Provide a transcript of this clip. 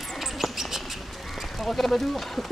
Rocamadour.